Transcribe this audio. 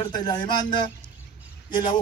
Oferta y la demanda, y en la